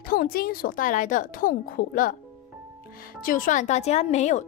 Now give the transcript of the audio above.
痛经所带来的痛苦了。就算大家没有。